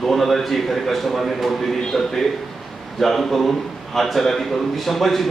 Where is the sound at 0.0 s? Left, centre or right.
Centre.